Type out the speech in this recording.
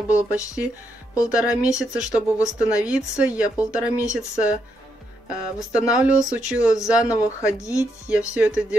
Было почти 1,5 месяца, чтобы восстановиться. Я 1,5 месяца восстанавливалась, училась заново ходить. Я все это делала.